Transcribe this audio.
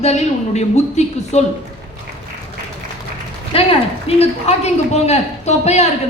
முதலில் உன்னுடைய புத்திக்கு சொல். ஏங்க நீங்க வாக்கிங்கு போங்க, தொப்பையா இருக்கு.